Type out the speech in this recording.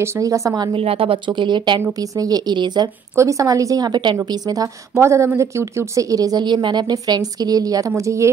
Stationery का सामान मिल रहा था बच्चों के लिए 10 रुपीज़ में। ये इरेजर, कोई भी सामान लीजिए यहाँ पे 10 रुपीज़ में था। बहुत ज़्यादा मुझे क्यूट क्यूट से इरेजर लिए, मैंने अपने फ्रेंड्स के लिए लिया था। मुझे ये।